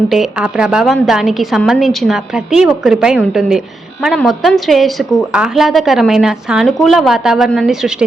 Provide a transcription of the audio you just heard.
ఉంటే ఆ ప్రభావం దానికి సంబంధించిన ప్రతి ఒక్కరిపై ఉంటుంది. మన మొత్తం శ్రేయస్సుకు ఆహ్లాదకరమైన సానుకూల వాతావరణాన్ని.